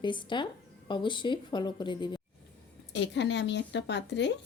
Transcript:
পেজটা অবশ্যই ফলো করে দিবেন। এখানে আমি একটা পাত্রে